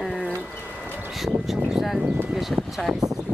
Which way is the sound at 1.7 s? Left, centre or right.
Centre.